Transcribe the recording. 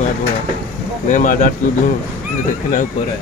धुआं, मैं मादा चूद हूँ, देखना ऊपर है।